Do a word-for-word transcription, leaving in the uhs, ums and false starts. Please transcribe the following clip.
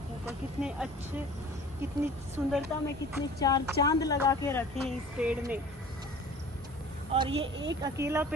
ऊपर कितने अच्छे, कितनी सुंदरता में कितने चार चांद लगा के रखे हैं इस पेड़ में। और ये एक अकेला।